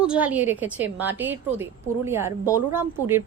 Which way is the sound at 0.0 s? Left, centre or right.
Centre.